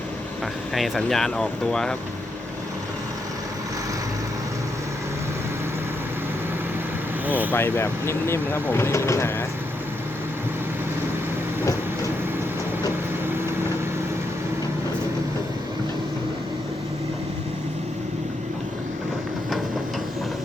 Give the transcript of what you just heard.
ให้สัญญาณออกตัวครับ โอ้ไปแบบนิ่มๆครับผมไม่มีปัญหา